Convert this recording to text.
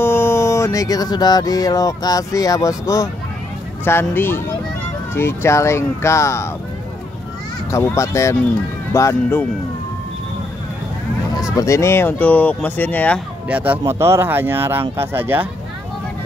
Ini kita sudah di lokasi ya bosku, Candi Cicalengka, Kabupaten Bandung. Seperti ini untuk mesinnya ya, di atas motor hanya rangka saja.